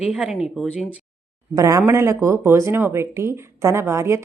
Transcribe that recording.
శ్రీహరిని పూజించి బ్రాహ్మణులకు భోజనము పెట్టి తన భార్యతో.